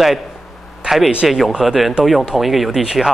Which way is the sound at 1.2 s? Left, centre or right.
Centre.